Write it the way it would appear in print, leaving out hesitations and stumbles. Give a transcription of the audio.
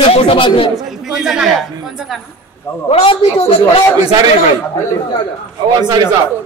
Photo बाद में। कौन सा गाना? थोड़ा और पीछे हो जाओ, थोड़ा और। अंसारी भाई, ओ अंसारी साहब।